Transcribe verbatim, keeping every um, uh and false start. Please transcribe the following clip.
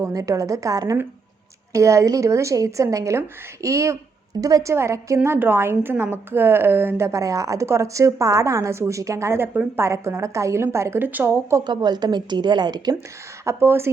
തോന്നിയിട്ടുള്ളത്. കാരണം ഇതിൽ ഇരുപത് ഷെയ്ഡ്സ് ഉണ്ടെങ്കിലും ഈ ഇത് വെച്ച് വരയ്ക്കുന്ന ഡ്രോയിങ്സ് നമുക്ക് എന്താ പറയുക, അത് കുറച്ച് പാടാണ് സൂക്ഷിക്കാൻ. കാരണം ഇതെപ്പോഴും പരക്കും, നമ്മുടെ കയ്യിലും പരക്കും. ഒരു ചോക്കൊക്കെ പോലത്തെ മെറ്റീരിയലായിരിക്കും. അപ്പോൾ.